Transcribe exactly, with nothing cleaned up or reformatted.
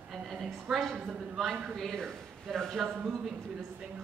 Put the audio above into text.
and, and expressions of the divine creator that are just moving through this thing.